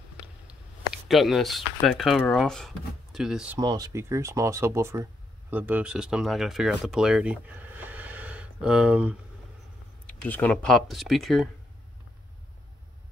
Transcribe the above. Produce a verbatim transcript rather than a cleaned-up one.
Gotten this back cover off to this small speaker, small subwoofer for the Bose system. Now I gotta figure out the polarity. Um, just gonna pop the speaker.